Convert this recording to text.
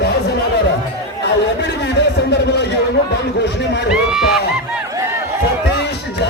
ಬಹಳ ಜನ ಅದಾರ. ಆ ಒಬ್ಬರಿಗೆ ಇದೇ ಸಂದರ್ಭದಾಗ ಹೇಳೋನು, ಬಂದ್ ಘೋಷಣೆ ಮಾಡಿ ಹೋಗ್ತಾ ಸತೀಶ್.